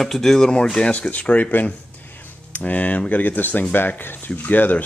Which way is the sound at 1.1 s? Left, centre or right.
Left.